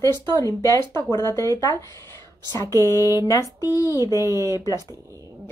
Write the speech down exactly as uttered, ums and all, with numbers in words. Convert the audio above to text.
Esto, limpia esto, acuérdate de tal. O sea que nasty de plastic.